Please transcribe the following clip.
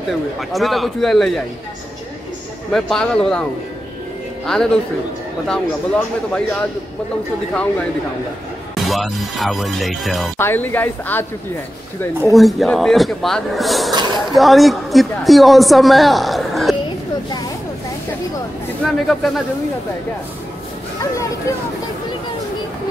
हुए। अभी तक वो चुड़ैल नहीं आई, मैं पागल हो रहा हूँ। आने दो उसे, बताऊंगा ब्लॉग में तो भाई आज मतलब उसको दिखाऊंगा ही दिखाऊंगा। 1 hour later. Finally guys आ चुकी है चुड़ैल। ओह यार। देर के बाद। यार ये कितनी औसम है यार। लेट होता है सभी को होता है। इतना मेकअप करना जरूरी होता है क्या? अब लड़की हूँ तो इसलिए करूँगी।